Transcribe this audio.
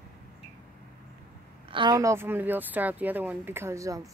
I don't know if I'm going to be able to start up the other one because